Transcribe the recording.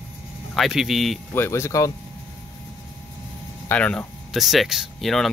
IPv, wait, what's it called? I don't know. The 6, you know what I'm